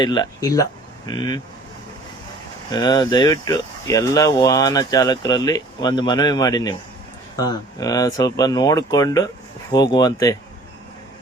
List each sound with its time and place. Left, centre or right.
0.0 s speech: centre
2.7 s speech: centre